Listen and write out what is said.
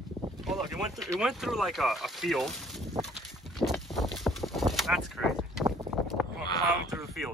Oh look, it went through like a field. That's crazy. It went plowing through the field.